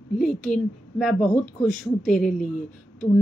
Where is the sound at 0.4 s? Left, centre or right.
Centre.